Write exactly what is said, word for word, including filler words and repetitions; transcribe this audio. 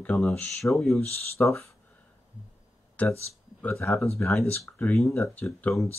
Gonna show you stuff that's what happens behind the screen that you don't.